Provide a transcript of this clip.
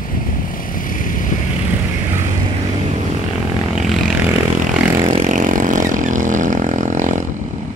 (no speech)